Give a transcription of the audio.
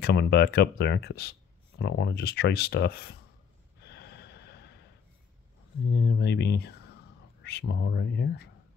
Coming back up there because I don't want to just trace stuff. Yeah, maybe small right here.